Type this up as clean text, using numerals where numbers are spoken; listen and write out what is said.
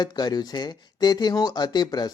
કર્યું છે, તેથી હું અતિ પ્રસન્ન.